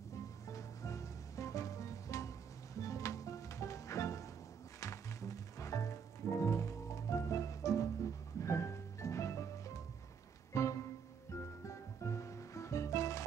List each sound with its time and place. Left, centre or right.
0.5 s music: left
10.5 s music: left